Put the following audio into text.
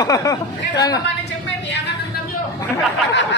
Kaya pababa ni Chepet, iangat ang tamyo.